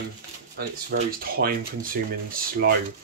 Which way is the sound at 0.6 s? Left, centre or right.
Right.